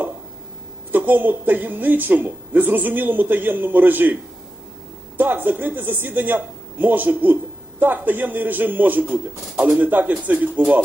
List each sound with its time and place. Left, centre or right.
0.9 s speech: right